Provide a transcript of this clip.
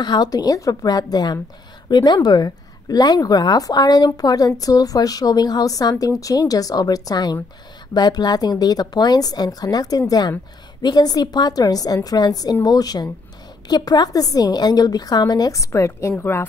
How to interpret them. Remember, line graphs are an important tool for showing how something changes over time. By plotting data points and connecting them, we can see patterns and trends in motion. Keep practicing and you'll become an expert in graph.